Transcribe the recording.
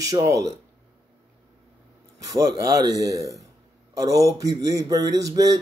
Charlotte. Fuck out of here. Out of all people, you ain't bury this bitch.